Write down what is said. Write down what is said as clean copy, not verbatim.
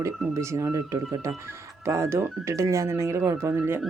കൂടി മുപ്പിച്ചിങ്ങാണ്ട് ഇട്ട് കൊടുക്കട്ടോ. അപ്പോൾ അതും ഇട്ടിട്ടില്ല എന്നുണ്ടെങ്കിൽ കുഴപ്പമൊന്നുമില്ല.